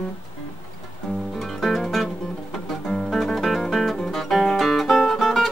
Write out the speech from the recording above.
(no speech)